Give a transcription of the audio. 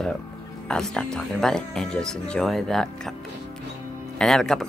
So I'll stop talking about it and just enjoy that cup. And have a cup of